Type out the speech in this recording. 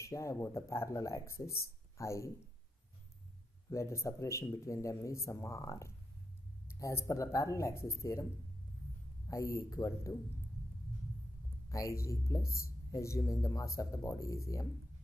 About a parallel axis I, where the separation between them is some r. As per the parallel axis theorem, I equal to Ig plus, assuming the mass of the body is m.